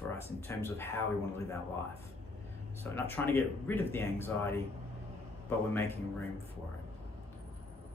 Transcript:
For us in terms of how we want to live our life. So we're not trying to get rid of the anxiety, but we're making room for it.